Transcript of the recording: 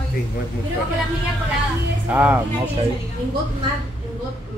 Sí, no es muy fuerte. Como la piña colada. Ah, ok. En Got Mar, en Got.